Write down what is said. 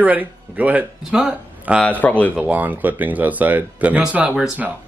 You're ready. Go ahead. You smell it? It's probably the lawn clippings outside. You don't smell that weird smell?